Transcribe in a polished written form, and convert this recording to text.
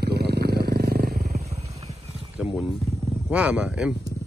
ดูครับเห็นไหมครับ จะหมุนว่ามาเอ็ม